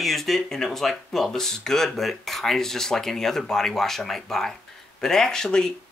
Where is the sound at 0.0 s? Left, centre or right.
Centre.